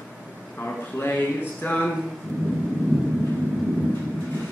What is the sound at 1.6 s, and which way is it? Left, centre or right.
Music, left.